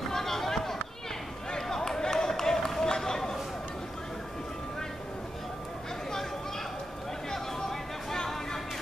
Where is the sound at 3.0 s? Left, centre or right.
Centre.